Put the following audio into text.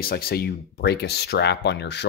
Like say you break a strap on your shoulder.